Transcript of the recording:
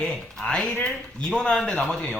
I를 2로 나누는데 나머지가 0.